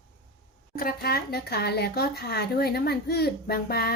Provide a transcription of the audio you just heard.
กระทะนะคะแล้วก็ทาด้วยน้ำมันพืชบางๆ